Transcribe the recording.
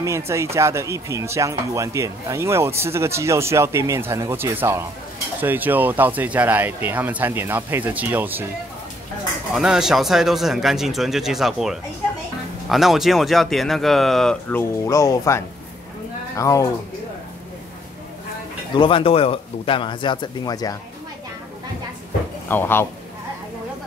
面这一家的一品香鱼丸店啊，因为我吃这个鸡肉需要店面才能够介绍啦，所以就到这家来点他们餐点，然后配着鸡肉吃。好，那小菜都是很干净，昨天就介绍过了。好，那我今天就要点那个卤肉饭，然后卤肉饭都会有卤蛋吗？还是要再另外加？另外加，卤蛋加10块。哦，好。